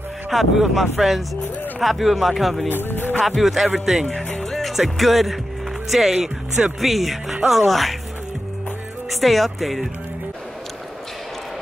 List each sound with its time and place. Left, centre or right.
0.3 s speech: centre
2.7 s music: left
3.3 s speech: centre
4.1 s music: centre
4.6 s music: centre
5.9 s speech: centre
9.1 s speech: centre